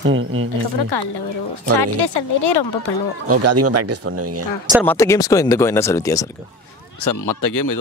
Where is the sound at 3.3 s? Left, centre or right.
Right.